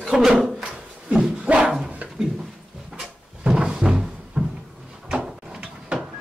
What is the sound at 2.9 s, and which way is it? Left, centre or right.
Cupboard open or close, centre.